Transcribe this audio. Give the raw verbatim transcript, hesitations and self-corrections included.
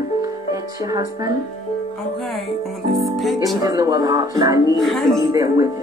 It's your husband. Okay, on this picture. It was just no other option. I needed to be there with him.